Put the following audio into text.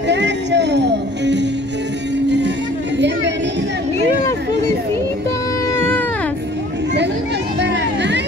Cacho. Bienvenido. ¡Mira las florecitas! Saludos para.